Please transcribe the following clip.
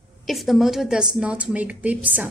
If the motor does not make beep sound,